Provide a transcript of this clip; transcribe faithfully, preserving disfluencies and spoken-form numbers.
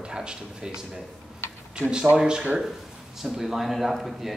Attached to the face of it. To install your skirt, simply line it up with the